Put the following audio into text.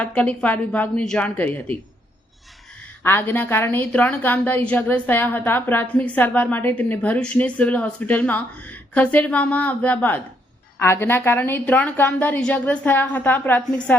તાત્કાલિક ફાયર વિભાગને જાણ કરી હતી. આગના કારણે ત્રણ કામદાર ઇજાગ્રસ્ત થયા હતા. પ્રાથમિક સારવાર માટે તેમને ભરૂચની સિવિલ હોસ્પિટલમાં ખસેડવામાં આવ્યા બાદ આગના કારણે ત્રણ કામદાર ઇજાગ્રસ્ત થયા હતા. પ્રાથમિક સારવાર.